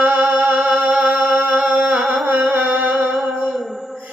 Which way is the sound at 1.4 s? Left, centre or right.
Right.